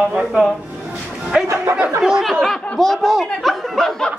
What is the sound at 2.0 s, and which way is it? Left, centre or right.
A man's voice, centre.